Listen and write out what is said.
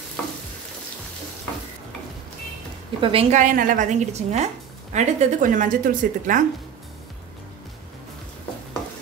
இப்போ வெங்காயம் நல்லா வதங்கிடுச்சுங்க. அடுத்தது கொஞ்சம் மஞ்சத்தூள் சேர்த்துக்கலாம்.